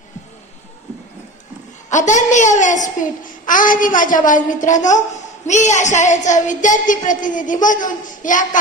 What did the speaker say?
आदरणीय व्यासपीठ आणि माझ्या बालमित्रांनो, मी या शाळेचा विद्यार्थी प्रतिनिधी म्हणून या.